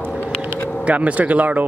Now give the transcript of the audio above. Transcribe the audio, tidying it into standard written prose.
Got Mr. Gallardo